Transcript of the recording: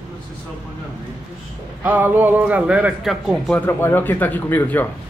Processar pagamentos. Alô, alô, galera que acompanha o trabalho. Olha quem tá aqui comigo aqui, ó.